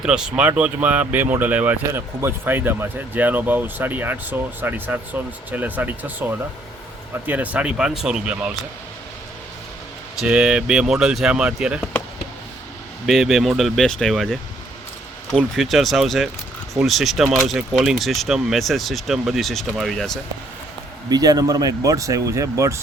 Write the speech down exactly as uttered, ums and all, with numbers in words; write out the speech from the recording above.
મિત્રો, સ્માર્ટ વોચમાં બે મોડલ આવ્યા છે અને ખૂબ જ ફાયદામાં છે, જેનો ભાવ સાડી આઠસો, સાડી સાતસો, છેલ્લે સાડી છસો હતા. અત્યારે સાડી પાંચસો રૂપિયામાં આવશે. જે બે મોડલ છે આમાં અત્યારે બે બે મોડલ બેસ્ટ આવ્યા છે. ફૂલ ફીચર્સ આવશે, ફૂલ સિસ્ટમ આવશે, calling system, message system, બધી સિસ્ટમ આવી જશે. બીજા નંબરમાં એક બડ્સ આવ્યું છે, બડ્સ.